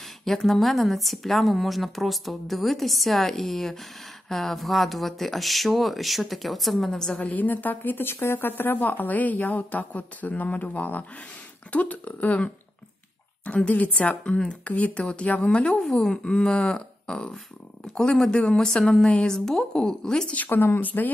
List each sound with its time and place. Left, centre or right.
0.2 s a woman's voice: centre
7.0 s a woman's voice: centre
7.2 s speech: left
13.7 s speech: left
15.9 s a woman's voice: centre
20.2 s speech: left